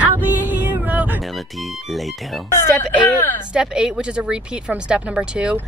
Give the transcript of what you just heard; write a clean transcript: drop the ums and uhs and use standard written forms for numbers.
I'll be a hero. Eternity later. Step 8, which is a repeat from step number 2.